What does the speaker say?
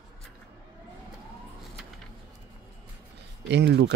En